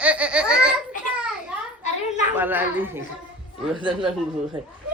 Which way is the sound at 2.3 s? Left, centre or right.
Centre.